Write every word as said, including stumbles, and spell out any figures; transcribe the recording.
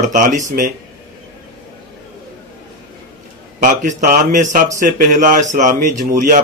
अड़तालीस में। पाकिस्तान में सबसे पहला इस्लामी जमहूरिया।